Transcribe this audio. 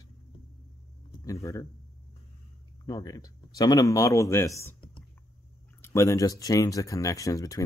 Inverter, NOR gate. So I'm going to model this, but then just change the connections between